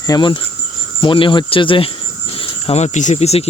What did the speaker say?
এমন মনে হচ্ছে যে আমার পিছে পিছে।